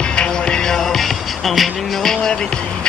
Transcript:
I wanna know everything.